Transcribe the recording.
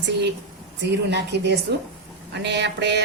જીરું નાખી દેશું અને આપણે.